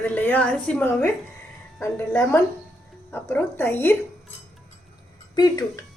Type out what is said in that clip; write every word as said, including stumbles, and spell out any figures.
இல்லையா? அரிசி மாவு அண்டு லெமன், அப்புறம் தயிர், பீட்ரூட்.